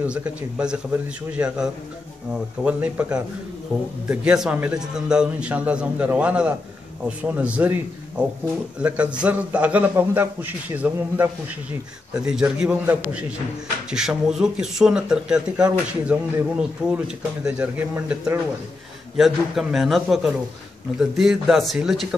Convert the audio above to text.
ځکه چې بعضې خبرې دي چې وشي هغه کول نه پکار، خو د ګیس معامله چې ده دا ان شاء الله زمونږ روانه ده او څونه زري او کو لکه زر د هغه به هم دا کوشش وي، زموږ هم دا کوشش وي، د دې جرګې به هم دا کوشش وي چې شموزو کې څونه ترقیاتي کار وشي. زموږ د وروڼو ټولو چې کومې د جرګې منډې ترړ ولې یا دوی کوم محنت وکړو، نو د دې دا سیله چې کوم.